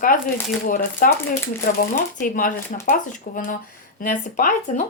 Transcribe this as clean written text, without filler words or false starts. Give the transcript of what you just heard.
Показують його, розтаплюєш в мікроволновці і мажеш на пасочку, воно не осипається. Ну,